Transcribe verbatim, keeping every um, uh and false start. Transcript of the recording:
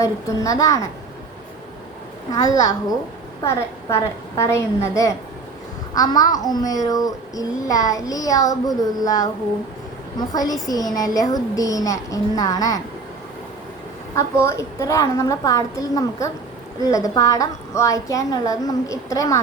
വരുത്തുന്നതാണ്. അള്ളാഹു പറ പറ പറയുന്നത് അമാ ഉമിറു ഇല്ല ലിയഅ്ബുദുല്ലാഹു മുഖലിസീന ലഹുദ്ദീന എന്നാണ്. അപ്പോൾ ഇത്രയാണ് നമ്മളെ പാഠത്തിൽ നമുക്ക് ഉള്ളത്. പാഠം വായിക്കാനുള്ളത് നമുക്ക് ഇത്രയും.